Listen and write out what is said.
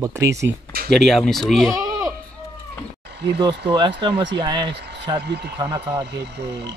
بکری سی جیہڑی اپنی سوئی ہے۔ جی دوستو، اس ٹائم اسیں آئے ہاں شادی توں کھانا کھا کے تے۔